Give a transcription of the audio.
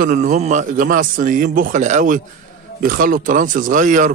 ان هم الجماعة الصينيين بخلة قوي، بيخلوا الترانس صغير.